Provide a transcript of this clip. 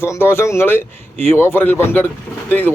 സന്തോഷം. നിങ്ങൾ ഈ ഓഫറിൽ പങ്കെടുത്ത്.